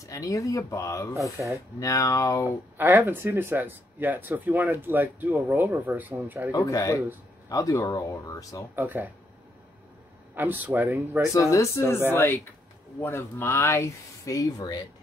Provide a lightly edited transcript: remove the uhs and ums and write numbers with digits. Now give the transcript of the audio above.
Any of the above. Okay. Now, I haven't seen this yet, so if you want to like do a role reversal and try to give me clues. I'll do a role reversal. Okay. I'm sweating right now. So this is like one of my favorite.